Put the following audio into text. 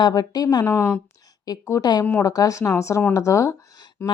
కాబట్టి మనం ఎక్కువ టైం ఉడకాల్సిన అవసరం ఉండదు.